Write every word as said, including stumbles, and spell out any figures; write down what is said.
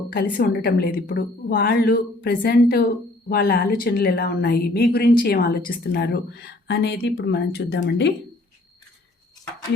కలిసి ఉండటం లేదు ఇప్పుడు. వాళ్ళు ప్రజెంట్ వాళ్ళ ఆలోచనలు ఎలా ఉన్నాయి, మీ గురించి ఏం ఆలోచిస్తున్నారు అనేది ఇప్పుడు మనం చూద్దామండి.